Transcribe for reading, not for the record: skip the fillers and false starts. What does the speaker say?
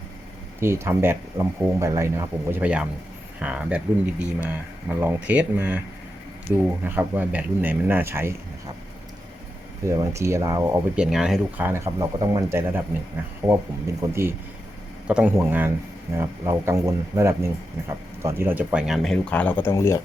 ที่ทำแบตลำโพงแบตอะไรนะครับ ผมก็จะพยายามหาแบตรุ่นดีๆ มาลอง test มา ดูนะครับ ว่าแบตรุ่นไหนมันน่าใช้นะครับ เพื่อบางทีเราเอาไปเปลี่ยนงานให้ลูกค้านะครับ เราก็ต้องมั่นใจระดับหนึ่งนะเพราะว่าผมเป็นคนที่ ก็ต้องห่วงงานนะครับ เรากังวลระดับหนึ่งนะครับ ก่อนที่เราจะปล่อยงานไปให้ลูกค้าเราก็ต้องเลือก